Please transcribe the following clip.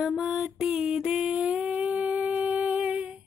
मति दे।